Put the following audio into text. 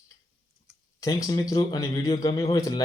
Thanks મિત્રો, અને video ગમ્યો હોય તો.